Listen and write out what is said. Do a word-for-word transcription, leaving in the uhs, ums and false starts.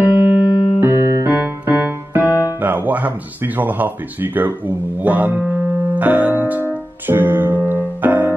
Now what happens is these are on the half beat, so you go one and two and.